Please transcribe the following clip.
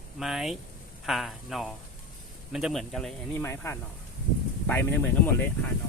ไม้ผ่าหน่อ มันจะเหมือนกันเลยอันนี้ไม้ผ่าหน่อ ใบมันจะเหมือนกันหมดเลยผ่าหน่อ